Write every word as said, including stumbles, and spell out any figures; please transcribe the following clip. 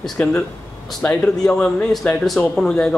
इसके अंदर स्लाइडर दिया हुआ है हमने, इस स्लाइडर से ओपन हो जाएगा।